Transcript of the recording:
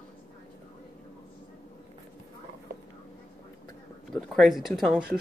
The crazy two-tone shoe.